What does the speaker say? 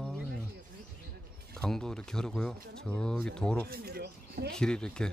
강도 이렇게 흐르고요. 저기 도로 길이 이렇게.